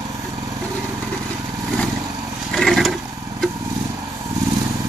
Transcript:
(no speech)